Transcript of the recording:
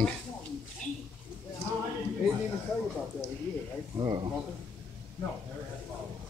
They didn't even tell you about that either, right? Oh. No, never had a problem.